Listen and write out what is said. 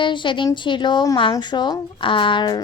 সেদিন ছিল মাংস আর।